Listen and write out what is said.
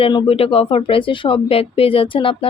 99 টাকা অফার প্রাইসে সব ব্যাগ পেয়ে যাচ্ছেন আপনারা।